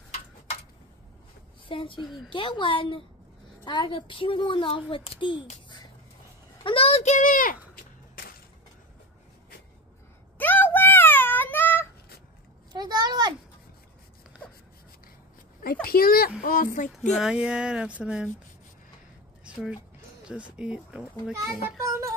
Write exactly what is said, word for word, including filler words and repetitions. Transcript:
Since we can get one, I can peel one off with these. Oh no, give me it! Go away, Anna! There's the other one. I peel it off like this. Not yet, Absalom. So we're just eat licking.